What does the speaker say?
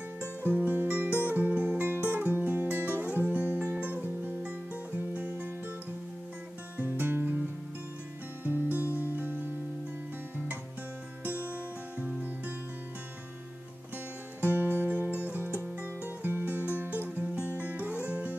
(no speech)